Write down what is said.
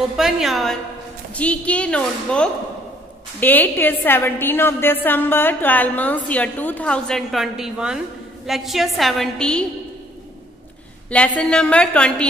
Open your GK notebook. Date is 17 of December, 12 months, year 2021. Lecture 70, lesson number 20.